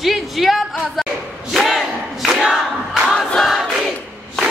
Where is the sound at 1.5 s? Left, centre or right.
Centre.